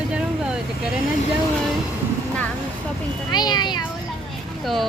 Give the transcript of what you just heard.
બજાર ઊભા હોય તો ઘરે ન જ જવું હવે? ના, શોપિંગ. તો.